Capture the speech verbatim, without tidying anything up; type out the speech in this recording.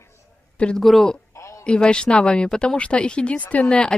перед гуру и вайшнавами, потому что их единственная.